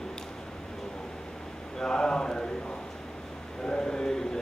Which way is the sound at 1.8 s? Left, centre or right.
Centre.